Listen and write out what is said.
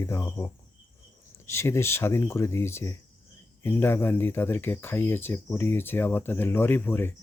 দেওয়া হোক। সে দেশ স্বাধীন করে দিয়েছে। ইন্দিরা গান্ধী তাদেরকে খাইয়েছে, পরিয়েছে, আবার তাদের লরি ভরে।